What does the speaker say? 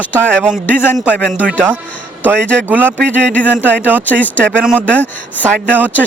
এবং ডিজাইন পাইবেন দুইটা। তো এই যে গোলাপি যে ডিজাইনটা, এটা হচ্ছে স্টেপের মধ্যে, সাইডটা হচ্ছে।